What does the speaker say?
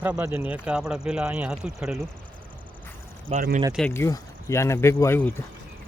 જાફરાબાદીની એક આપણે પેલા અહીંયા હતું જ ખડેલું, 12 મહિના ત્યાં ગયું, યાને ભેગું આવ્યું હતું.